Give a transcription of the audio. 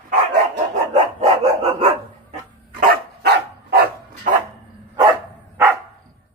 (no speech)